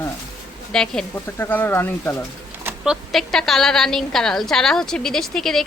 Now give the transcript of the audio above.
দেখেন, প্রত্যেকটা colour running colour. প্রত্যেকটা colour running colour. যারা হচ্ছে বিদেশ থেকে।